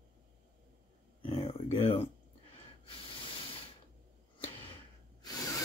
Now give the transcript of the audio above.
There we go.